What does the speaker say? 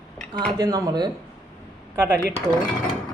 ആദ്യം നമ്മൾ കടലിട്ടു.